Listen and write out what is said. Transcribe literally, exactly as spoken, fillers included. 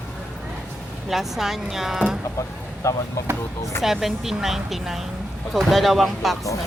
Lasagna, Kapag tamad magluto. seventeen ninety-nine. So, dalawang packs na.